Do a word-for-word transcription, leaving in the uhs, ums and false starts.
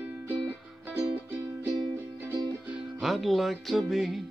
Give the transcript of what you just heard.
I'd like to be.